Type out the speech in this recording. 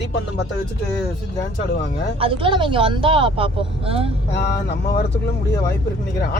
தீப்பந்தம் பற்ற வச்சுட்டு டான்ஸ் ஆடுவாங்க. அதுக்குள்ள நம்ம இங்க வந்தா பாப்போம். நம்ம வரத்துக்குள்ள முடிய வாய்ப்பு இருக்குன்னு நினைக்கிறேன்.